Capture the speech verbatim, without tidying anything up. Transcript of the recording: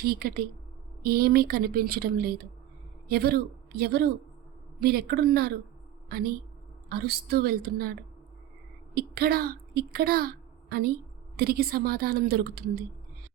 చీకటి, ఏమీ కనిపించడం లేదు. ఎవరు ఎవరు మీరెక్కడున్నారు అని అరుస్తూ వెళ్తున్నాడు. ఇక్కడా ఇక్కడా అని తిరిగి సమాధానం దొరుకుతుంది.